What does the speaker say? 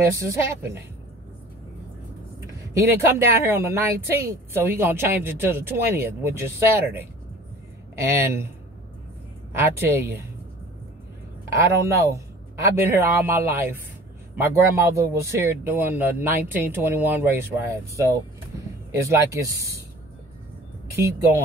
This is happening. He didn't come down here on the 19th, so he gonna change it to the 20th, which is Saturday. And I tell you, I don't know. I've been here all my life. My grandmother was here doing the 1921 race ride, so it's like it's keep going.